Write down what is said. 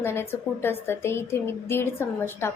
शेंगदाण्याचं कूट असतं ते इथे मी 1.5 चम्मच टाक.